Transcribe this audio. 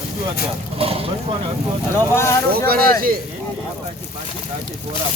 78, 278. 79. 81, 82, 83, 84.